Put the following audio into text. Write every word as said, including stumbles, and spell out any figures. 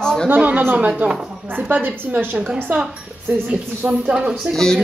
Non, non, non, non, mais attends. C'est pas des petits machins comme ça. C'est, c'est- ce sont littéralement. Tu sais, comme